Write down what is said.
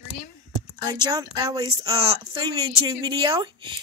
I jumped. I was filming a YouTube video.